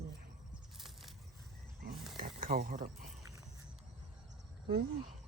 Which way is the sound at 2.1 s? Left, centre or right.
Right.